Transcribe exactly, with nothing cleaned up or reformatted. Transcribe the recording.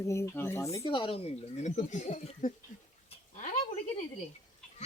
ആ, പന്നിക്ക് സാരമൊന്നുമില്ല നിനക്ക്. ആരാ കുളിക്കുന്നത് ഇതിലേ?